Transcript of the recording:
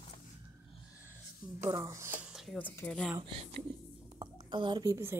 But here goes up here now. A lot of people say.